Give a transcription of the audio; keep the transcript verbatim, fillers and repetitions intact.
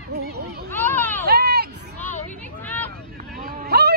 Oh! Legs! Oh, he needs help! Hold.